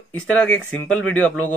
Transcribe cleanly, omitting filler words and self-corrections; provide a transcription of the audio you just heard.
इस तरह का एक सिंपल वीडियो आप लोगों को।